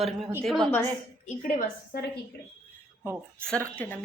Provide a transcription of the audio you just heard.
गरमी होते. इकडून बस. बापरे. इकडे बस, सरक इकडे. हो, सरकते ना.